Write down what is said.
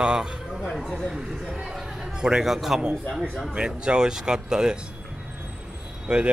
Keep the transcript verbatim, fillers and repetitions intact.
これがカモ。めっちゃ美味しかったです。それで。